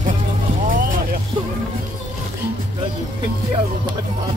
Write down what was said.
나 지금 팬티하고.